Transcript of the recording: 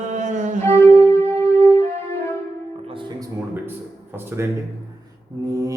అట్లా స్ట్రింగ్స్ మూడు bits. First ఏంటి?